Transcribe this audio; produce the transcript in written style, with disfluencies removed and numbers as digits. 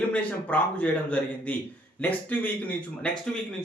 Elimination prank చేయడం జరిగింది. Next week నుంచి.